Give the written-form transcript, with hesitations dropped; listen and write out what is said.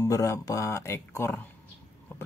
Beberapa ekor.